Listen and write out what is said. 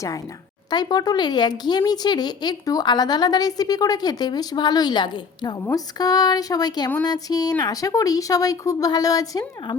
যায় না। তাই পটলের একঘেয়েমি ছেড়ে একটু আলাদা আলাদা রেসিপি করে খেতে বেশ ভালোই লাগে। নমস্কার, সবাই কেমন আছেন? আশা করি সবাই খুব ভালো আছেন। আমি